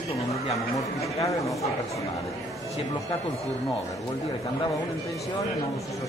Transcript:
Non dobbiamo mortificare il nostro personale. Si è bloccato il turnover, vuol dire che andava uno in pensione e non lo si